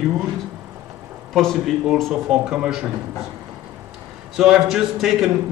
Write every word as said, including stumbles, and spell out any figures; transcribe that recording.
Used, possibly also for commercial use. So I've just taken